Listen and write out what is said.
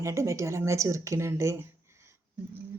എന്നിട്ട് മറ്റേ അങ്ങനെ ചിരിക്കുന്നുണ്ട്.